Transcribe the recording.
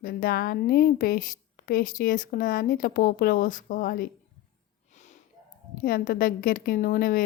దాన్ని పేస్ట్ చేసుకున్న దాన్ని ఇట్లా పోపులో పోసుకోవాలి. ఇదంతా దగ్గరికి నూనె.